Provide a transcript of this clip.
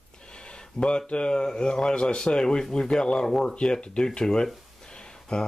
But as I say, we've got a lot of work yet to do to it.